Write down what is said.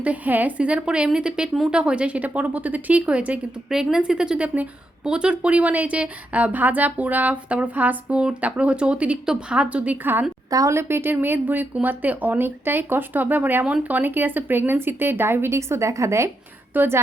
কিন্তু হ্যাঁ, সিজার পরে এমনিতে পেট মোটা হয়ে যায়, সেটা পরবর্তীতে ঠিক হয়ে যায়। কিন্তু প্রেগন্যান্সিতে যদি আপনি প্রচুর পরিমাণে এই যে ভাজা পোড়া, তারপর ফাস্টফুড, তারপরে হচ্ছে অতিরিক্ত ভাত যদি খান, তাহলে পেটের মেদ ভুঁড়ি কমাতে অনেকটাই কষ্ট হবে। আবার এমনকি অনেকের আছে প্রেগন্যান্সিতে ডায়াবেটিক্সও দেখা দেয়। তো।